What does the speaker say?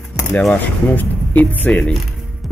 для ваших нужд и целей.